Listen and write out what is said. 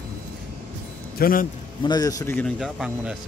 저는 문화재 수리기능자 박문화였습니다.